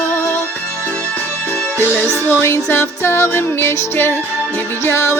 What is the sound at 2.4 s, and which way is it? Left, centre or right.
Music, left.